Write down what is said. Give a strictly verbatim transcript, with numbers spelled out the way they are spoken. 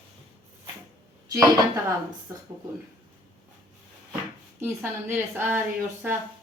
Ceylan da kalmıştık bugün. İnsanın neresi ağrıyorsa.